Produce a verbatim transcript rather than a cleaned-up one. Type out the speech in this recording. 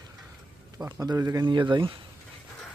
তো আপনাদের ওই জায়গায় নিয়ে যাই।